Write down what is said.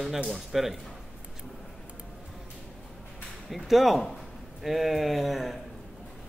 O negócio, espera aí. Então,